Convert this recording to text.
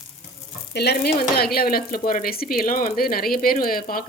எல்லாருமே வந்து அகிலா விலாக்ஸில் போகிற ரெசிபியெல்லாம் வந்து நிறைய பேர் பார்க்க.